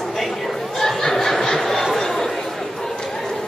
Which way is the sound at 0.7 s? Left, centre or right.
Centre.